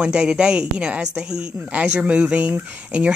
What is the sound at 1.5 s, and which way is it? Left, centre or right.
Speech, right.